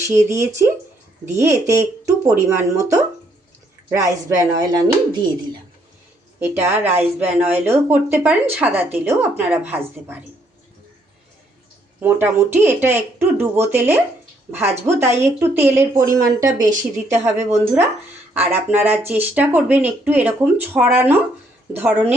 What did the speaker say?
বসিয়ে দিয়েছি, দিয়ে এতে একটু পরিমাণ মতো rice bran oil আমি দিয়ে দিলাম। এটা রাইস ব্র্যান অয়েলও করতে পারেন, সাদা তেলেও আপনারা ভাজতে পারেন। মোটামুটি এটা একটু ডুবো তেলে ভাজবো, তাই একটু তেলের পরিমাণটা বেশি দিতে হবে বন্ধুরা। আর আপনারা চেষ্টা করবেন একটু এরকম ছড়ানো ধরনের।